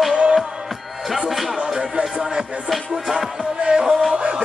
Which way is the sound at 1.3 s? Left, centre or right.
Centre.